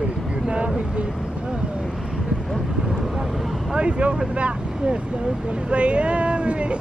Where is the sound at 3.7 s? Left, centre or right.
Right.